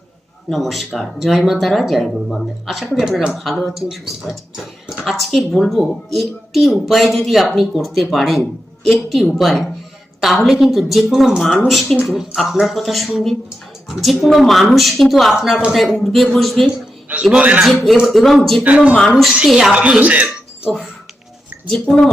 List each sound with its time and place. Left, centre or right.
0.5 s speech: centre
3.0 s speech: centre
5.0 s speech: centre
17.3 s speech: right
17.7 s speech: centre
18.6 s speech: right
19.5 s speech: centre
19.7 s speech: right
21.7 s a woman's voice: centre